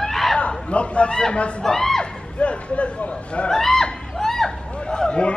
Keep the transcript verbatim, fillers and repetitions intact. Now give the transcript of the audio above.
Lop nafsi masba.